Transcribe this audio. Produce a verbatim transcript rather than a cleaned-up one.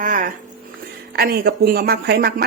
อันนี้กระปรุงกับมักไผมักมัน